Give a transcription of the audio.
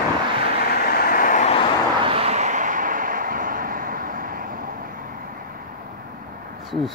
Oof.